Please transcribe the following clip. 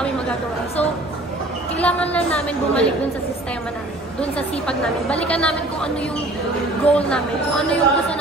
Kami magagawa. So, kailangan lang namin bumalik dun sa sistema namin, dun sa sipag namin. Balikan namin kung ano yung goal namin, kung ano yung gusto.